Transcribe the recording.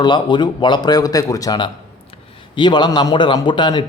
ഒരു വളപ്രയോഗത്തെക്കുറിച്ചാണ്. ഈ വളം നമ്മുടെ റംബൂട്ടാൻ.